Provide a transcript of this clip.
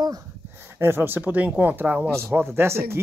É, pra você poder encontrar umas rodas dessa aqui.